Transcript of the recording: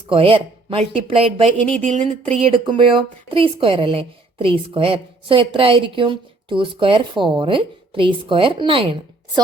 Square multiplied by, ഇനി ഇതിൽ നിന്ന് ത്രീ എടുക്കുമ്പോഴോ? ത്രീ സ്ക്വയർ അല്ലേ? Three square. So എത്ര ആയിരിക്കും? Two square 4, three square 9. So